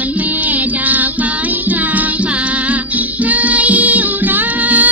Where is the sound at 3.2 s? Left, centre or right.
Right.